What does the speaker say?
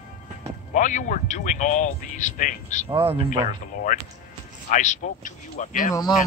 While you were doing all these things, declares the Lord, I spoke to you again.